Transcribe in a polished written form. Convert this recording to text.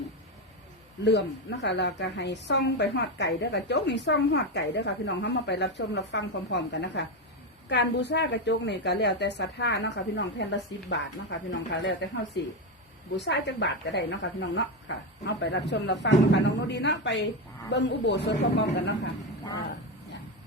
เหลื่อมนะคะแล้วก็ให้ซ่องไปฮอดไก่ด้วยกระจกนี่ซ่องฮอดไก่ด้วยค่ะพี่น้องเฮามาไปรับชมรับฟังพร้อมๆกันนะคะ การบูชากระจกนี่ก็แล้วแต่ศรัทธาเนาะค่ะพี่น้องแผ่นละ10 บาทเนาะค่ะพี่น้องค่ะแล้วแต่เฮาสิ บูชาจักบาทก็ได้เนาะค่ะพี่น้องเนาะค่ะเอาไปรับชมรับฟังนะคะน้องโนดีเนาะไปเบิ่งอุโบสถพร้อมๆกันเนาะค่ะ จ้า